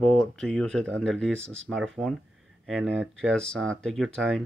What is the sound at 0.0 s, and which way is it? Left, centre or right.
Speech, centre.